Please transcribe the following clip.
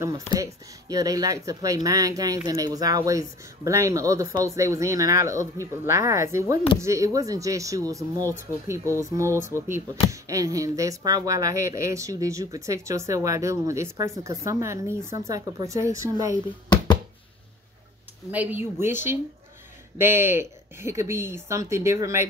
Them effects. Yeah, they like to play mind games, and they was always blaming other folks. They was in and out of other people's lives. It wasn't just you. It was multiple people. It was multiple people. And that's probably why I had to ask you, did you protect yourself while dealing with this person? Because somebody needs some type of protection, baby. Maybe you wishing that it could be something different. Maybe.